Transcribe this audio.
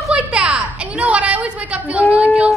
Like that. And you know what? I always wake up feeling really guilty.